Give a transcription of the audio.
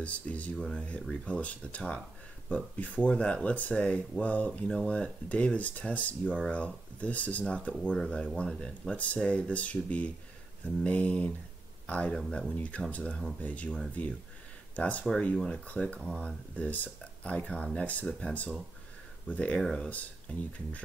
Is you want to hit republish at the top. But before that, let's say, well, you know what, David's test URL, this is not the order that I wanted in. Let's say this should be the main item that when you come to the home page you want to view. That's where you want to click on this icon next to the pencil with the arrows, and you can